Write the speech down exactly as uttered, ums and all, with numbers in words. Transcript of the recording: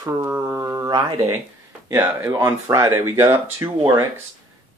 Friday. Yeah, on Friday we got up to Warwick's.